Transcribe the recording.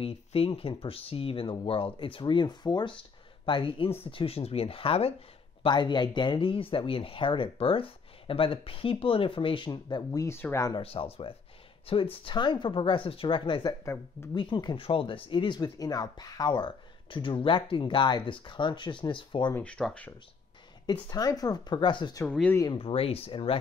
We think and perceive in the world. It's reinforced by the institutions we inhabit, by the identities that we inherit at birth, and by the people and information that we surround ourselves with. So it's time for progressives to recognize that we can control this. It is within our power to direct and guide this consciousness-forming structures. It's time for progressives to really embrace and